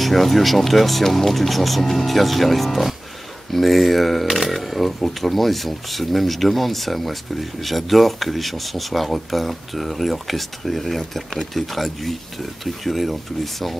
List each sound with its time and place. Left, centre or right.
0.0 s speech: centre